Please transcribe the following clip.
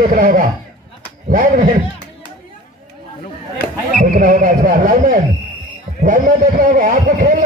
देखना होगा, लाइनमैन देखना होगा इस बार, लाइनमैन देखना होगा आपको खेल।